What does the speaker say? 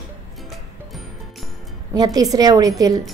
या तिसऱ्या ओळीतील.